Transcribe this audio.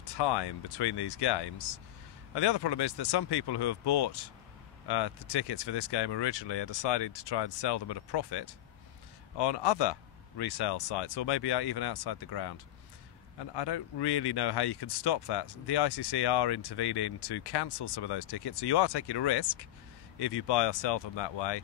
Time between these games. And the other problem is that some people who have bought the tickets for this game originally are deciding to try and sell them at a profit on other resale sites, or maybe even outside the ground. And I don't really know how you can stop that. The ICC are intervening to cancel some of those tickets, so you are taking a risk if you buy or sell them that way.